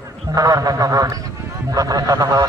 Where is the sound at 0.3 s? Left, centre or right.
Right.